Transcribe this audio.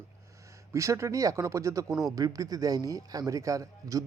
বিষয়টা নিয়ে এখনও পর্যন্ত কোনো বিবৃতি দেয়নি আমেরিকার যুদ্ধ।